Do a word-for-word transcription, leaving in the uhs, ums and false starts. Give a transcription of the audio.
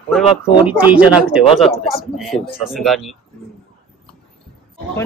これはクオリティじゃなくてわざとですよね。さすがに。これ。